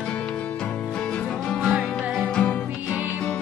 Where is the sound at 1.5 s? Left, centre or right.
Centre.